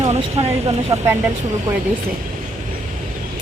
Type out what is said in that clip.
অনুষ্ঠানের জন্য সব প্যান্ডেল শুরু করে দিয়েছে।